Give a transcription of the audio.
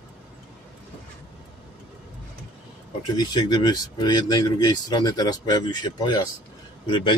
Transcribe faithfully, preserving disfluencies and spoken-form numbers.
Oczywiście, gdyby z jednej i drugiej strony teraz pojawił się pojazd, który będzie